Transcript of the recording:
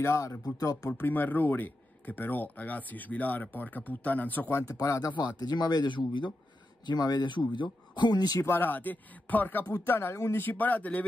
Svilar, purtroppo il primo errore, che però ragazzi Svilar, porca puttana, non so quante parate ha fatte, ci ma vede subito, ci ma vede subito, 11 parate, porca puttana, 11 parate le